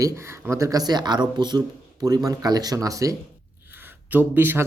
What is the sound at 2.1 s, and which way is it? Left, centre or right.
Speech, right.